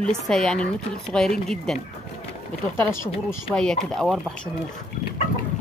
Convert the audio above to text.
لسه يعني النوتي دول صغيرين جدا، بتوع 3 شهور وشوية كده أو 4 شهور.